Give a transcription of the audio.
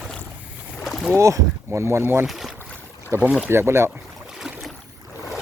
โอ้มวนมวนมวน แต่ผมมาเปียกไปแล้ว